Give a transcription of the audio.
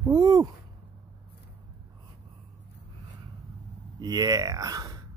Woo! Yeah.